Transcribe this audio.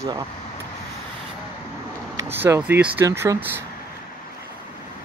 Southeast entrance.